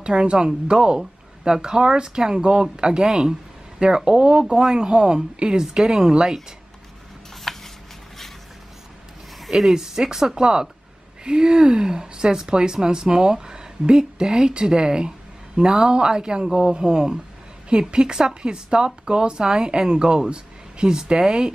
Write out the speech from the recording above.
Turns on go. The cars can go again. They're all going home. It is getting late. It is 6 o'clock. Phew, says Policeman Small. Big day today. Now I can go home. He picks up his stop go sign and goes. His day